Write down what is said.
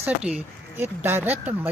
एक डायरेक्ट।